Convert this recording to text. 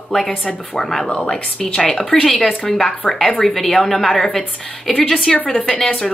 Like I said before in my little like speech, I appreciate you guys coming back for every video, no matter if you're just here for the fitness or the